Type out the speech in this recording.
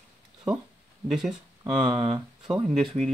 So this is so in this video.